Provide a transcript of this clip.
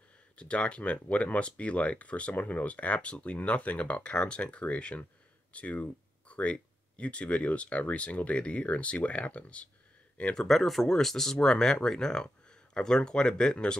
to document what it must be like for someone who knows absolutely nothing about content creation to create YouTube videos every single day of the year and see what happens. And for better or for worse, this is where I'm at right now. I've learned quite a bit, and there's a